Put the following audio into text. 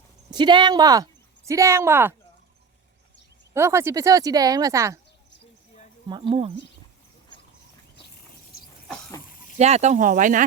สีแดงบ่สีแดงบ่ เออคอยสิไปเซอร์สีแดงมาซะ มะม่วง ย่าต้องห่อไว้นะ